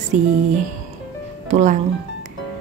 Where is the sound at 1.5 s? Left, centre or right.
Right.